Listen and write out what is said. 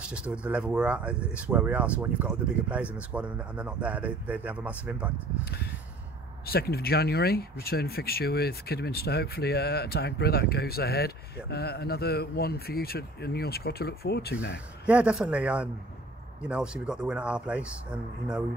It's just the level we're at, it's where we are. So when you've got the bigger players in the squad and they're not there, they have a massive impact. 2nd of January, return fixture with Kidderminster, hopefully at Aggborough, that goes ahead. Yep. Another one for you and your squad to look forward to now. Yeah, definitely. You know, obviously we got the win at our place, and you know,